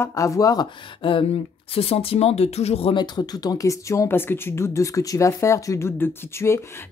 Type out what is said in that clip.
Avoir ce sentiment de toujours remettre tout en question parce que tu doutes de ce que tu vas faire, tu doutes de qui tu es.